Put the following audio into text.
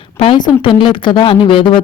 పాయసం తినలేదు కదా అని వేదవతి.